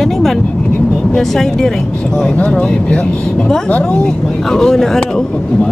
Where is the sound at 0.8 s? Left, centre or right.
Left.